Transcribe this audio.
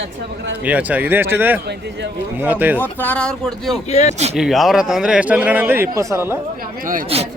ಏ ಅಚ್ಚಾ, ಇದು ಎಷ್ಟಿದೆ? 35. ಕೊಡ್ತೀವಿ. ಇವು ಯಾವ ರಥ ಅಂದ್ರೆ ಎಷ್ಟಂದ್ರೆ ಅಣ್ಣ? 20,000 ಅಲ್ಲ?